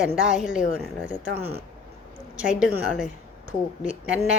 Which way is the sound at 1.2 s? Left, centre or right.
Right.